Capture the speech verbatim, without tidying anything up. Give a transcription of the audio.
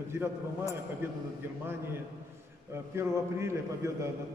девятого мая победа над Германией, первого апреля победа над